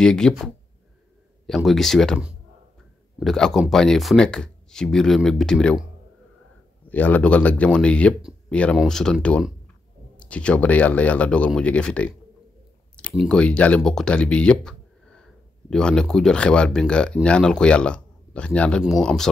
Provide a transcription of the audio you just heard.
Yeeg yëpp yaa ngi koy gis ci wetam, mu di ko accompagner fu nekk ci biir réew mi ak bitim réew. Yàlla dogal nag jamono yi yëpp yaramam sutante woon ci coobare Yàlla, Yàlla dogal mu jóge fi tey. Ñu ngi koy jaale mbokk taalibe yi yëpp, di wax ne ku jot xibaar bi nga ñaanal ko Yàlla, ndax ñaan rek moo am solo.